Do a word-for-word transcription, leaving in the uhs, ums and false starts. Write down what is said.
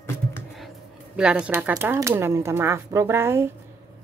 Bila ada salah kata, Bunda minta maaf, bro bray.